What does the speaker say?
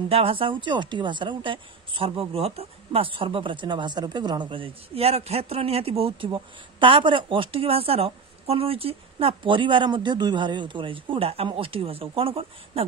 ମୁଣ୍ଡା ଭାଷା ହେଉଛି ଅଷ୍ଟ୍ରିକ ଭାଷାର ଗୋଟେ ସର୍ବବୃହତ ବା ସର୍ବପ୍ରାଚୀନ ଭାଷା ରୂପେ ଗ୍ରହଣ କରାଯାଇଛି। ୟାର କ୍ଷେତ୍ର ନିହାତି ବହୁତ ଥିବ। ତାପରେ ଅଷ୍ଟ୍ରିକ ଭାଷାର କ'ଣ ରହିଛି ନା ପରିବାର ମଧ୍ୟ ଦୁଇ ଭାଗରେ ବିଭକ୍ତ କରାଯାଇଛି। କୋଉଟା? ଆମ ଅଷ୍ଟ୍ରିକ ଭାଷାକୁ କ'ଣ କ'ଣ ନା।